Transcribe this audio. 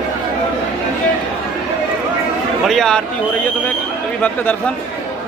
बढ़िया आरती हो रही है तुम्हें सभी भक्त दर्शन।